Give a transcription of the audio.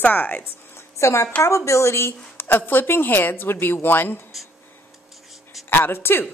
Sides. So my probability of flipping heads would be 1 out of 2.